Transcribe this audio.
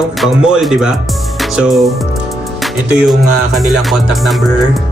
Pang mall, di ba? So, ito yung kanilang contact number.